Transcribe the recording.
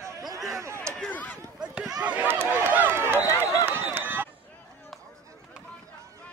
Go get him! Get him! Get him!